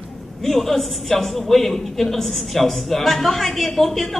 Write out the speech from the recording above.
你有24小时，我也有一天24小时啊。 Bạn có 2 tiếng, 4 tiếng.